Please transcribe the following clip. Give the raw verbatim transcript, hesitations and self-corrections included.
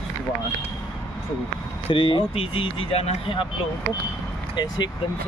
One two three. बहुत easy easy जाना है आप लोगों को, ऐसे एकदम से।